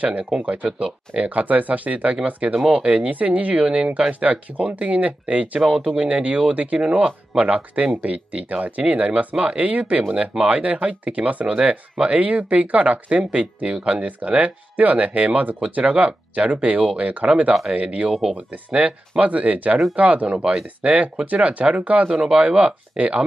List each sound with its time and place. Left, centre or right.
0.0 s speech: right
4.1 s speech: right
5.7 s speech: right
13.2 s speech: right
20.3 s speech: centre
20.6 s speech: right
22.2 s speech: right